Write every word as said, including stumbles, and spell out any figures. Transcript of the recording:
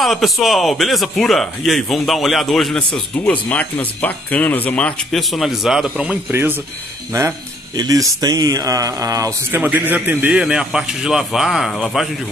Fala pessoal, beleza pura? E aí, vamos dar uma olhada hoje nessas duas máquinas bacanas, é uma arte personalizada para uma empresa, né? Eles têm a, a, o sistema deles é atender, né, a parte de lavar, lavagem de